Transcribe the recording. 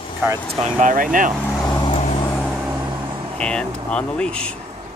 The car that's going by right now. And On the Leash.